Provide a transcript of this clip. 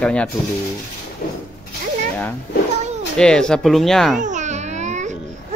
Dulu ya. Oke, sebelumnya.